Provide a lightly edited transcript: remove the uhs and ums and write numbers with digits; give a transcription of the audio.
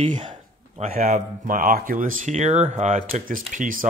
I have my Oculus here. I took this piece